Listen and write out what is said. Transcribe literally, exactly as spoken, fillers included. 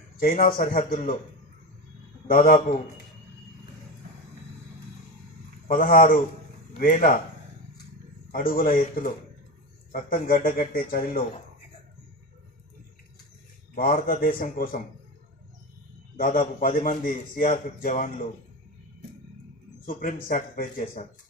China సరిహద్దుల్లో దాదాపు పదహారు వేల అడుగుల ఎత్తులో రక్తం గడ్డకట్టే చలిలో భారతదేశం కోసం దాదాపు పది మంది సిఆర్పిఎఫ్ జవాన్లు సుప్రీం సాక్రిఫైస్ చేశారు.